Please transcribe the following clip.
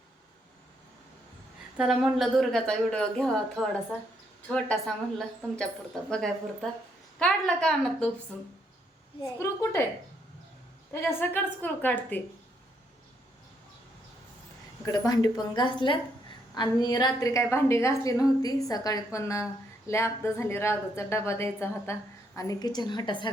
चला म्हणलं दुर्गाचा व्हिडिओ घ्यावा थोडासा छोटासा, म्हणलं तुमच्या पुरता बघाय पुरता. काढला कानात उपसून. स्क्रू कुठे? त्याच्या सकट स्क्रू काढते. इकडे भांडी पण घासल्यात आणि रात्री काय भांडी घासली नव्हती, सकाळी पण लय आपदा झाली. राधूचा डबा द्यायचा होता आणि किचन वाटा.